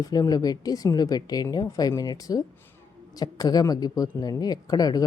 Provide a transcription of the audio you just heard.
ఫ్లేమ్లో పెట్టి సిమ్లో పెట్టేయండి. 5 మినిట్స్ చక్కగా మగ్గిపోతుందండి. ఎక్కడ అడుగు.